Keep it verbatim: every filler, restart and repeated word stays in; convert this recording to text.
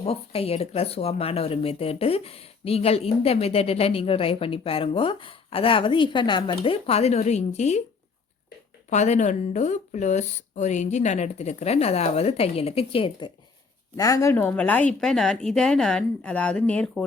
Puff கை எடுக்கிற சுகமான ஒரு மெத்தடு. நீங்கள் இந்த மெத்தடில் நீங்கள் ட்ரை பண்ணி பாருங்க. அதாவது இப்போ நான் வந்து பதினோரு இஞ்சி, பதினொன்று ப்ளஸ் ஒரு இஞ்சி நான் எடுத்திருக்கிறேன். அதாவது தையலுக்கு சேர்த்து நாங்கள் நார்மலாக இப்போ நான் இதை நான் அதாவது நேர்கோடு.